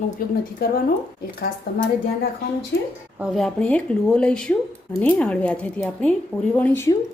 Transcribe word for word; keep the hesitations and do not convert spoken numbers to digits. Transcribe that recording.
ઉપયોગ નથી કરવાનો, એ ખાસ તમારે ધ્યાન રાખવાનું છે. હવે આપણે એક લુઓ લઈશું અને હળવે હાથેથી આપણે પૂરી વણીશું.